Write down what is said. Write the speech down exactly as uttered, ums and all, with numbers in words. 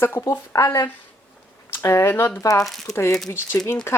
Zakupów, ale e, no dwa tutaj, jak widzicie, winka.